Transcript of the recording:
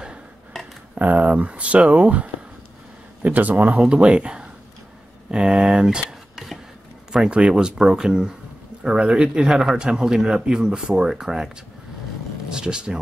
So it doesn't want to hold the weight. And frankly, it was broken, or rather, it had a hard time holding it up even before it cracked. It's just,